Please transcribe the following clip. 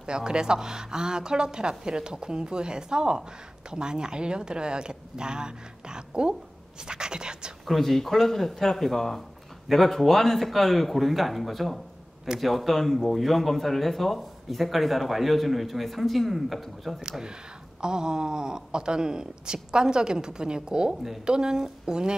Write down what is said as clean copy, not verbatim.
그래서 아, 컬러 테라피를 더 공부해서 더 많이 알려드려야겠다라고 시작하게 되었죠. 그럼 이제 이 컬러 테라피가 내가 좋아하는 색깔을 고르는 게 아닌 거죠? 그러니까 이제 어떤 뭐 유형 검사를 해서 이 색깔이다라고 알려주는 일종의 상징 같은 거죠, 색깔이. 어떤 직관적인 부분이고 또는 운의